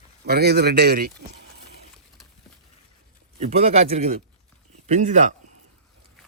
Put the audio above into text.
பாருங்க, இது red Ivory. இப்போ தான் காய்ச்சிருக்குது, பிஞ்சு தான்.